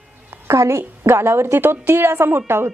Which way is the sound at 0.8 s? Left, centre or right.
Right.